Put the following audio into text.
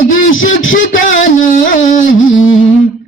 शिक्षिका नाही.